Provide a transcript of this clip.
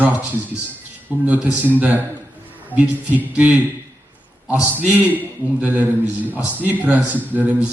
Çizgisidir. Bunun ötesinde bir fikri, asli umdelerimizi, asli prensiplerimizi.